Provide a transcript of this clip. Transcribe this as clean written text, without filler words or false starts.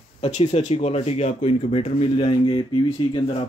अच्छी से अच्छी क्वालिटी के आपको इंक्यूबेटर मिल जाएंगे। PVC के अंदर।